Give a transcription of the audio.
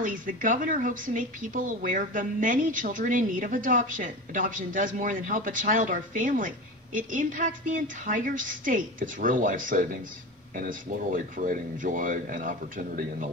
The governor hopes to make people aware of the many children in need of adoption. Adoption does more than help a child or family. It impacts the entire state. It's real life savings, and it's literally creating joy and opportunity in the